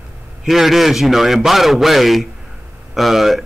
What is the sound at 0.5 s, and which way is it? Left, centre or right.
A man's voice, centre.